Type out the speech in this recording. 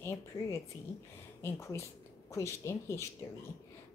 And purity in Christian history.